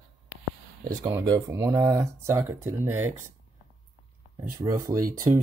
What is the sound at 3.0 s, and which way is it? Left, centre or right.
Speech, right.